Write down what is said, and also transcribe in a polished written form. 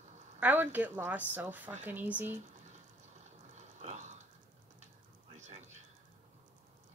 I would get lost so fucking easy. Well, what do you think?